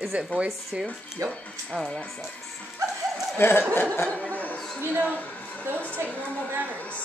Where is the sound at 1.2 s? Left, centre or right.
Right.